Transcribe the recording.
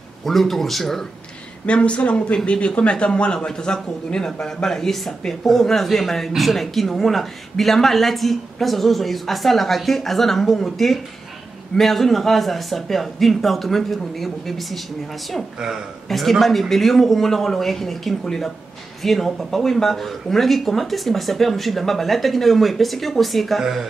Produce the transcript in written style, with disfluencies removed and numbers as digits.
Oleo tokolosenga kaka. Mais mosala yango mpe ebebi, ekomi ata mwana bato aza coordonné na balabala, ye sapeur. Mpo oyo ngai nazoyamba na émission na Kino, omona bilamba alati, place azozwa, asalaka te, aza na mbongo te, mais azolinga kaka azala sapeur. D'une part, tomoni mpe kondenge bobebisi génération, parce que bana ebele, yo moko omonaka oloko oyaki na Kini kolela vie na yo Papa Wemba, omonaki comment est ce que basapeur mosusu bilamba balataki na yo mo epesaki yo koseka.